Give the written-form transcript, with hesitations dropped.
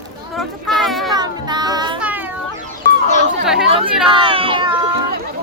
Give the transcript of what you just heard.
졸업 축하해. 축하합니다. 진짜 혜정이랑.